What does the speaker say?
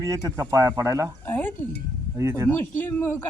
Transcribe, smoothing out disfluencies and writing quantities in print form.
येतात का पाया पडायला? आहेत की. येते ना? मुस्लिम.